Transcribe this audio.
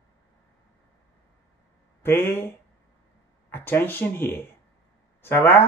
Pay attention here. Ça va?